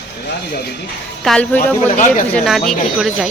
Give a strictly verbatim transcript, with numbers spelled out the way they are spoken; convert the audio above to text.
কালভৈরব মন্দিরে পুজো না দিয়ে কি করে যাই।